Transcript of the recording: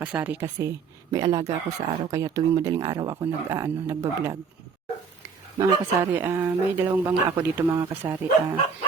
Kasari, kasi may alaga ako sa araw kaya tuwing madaling araw ako nagba-vlog. Mga kasari, may dalawang banga ako dito, mga kasari.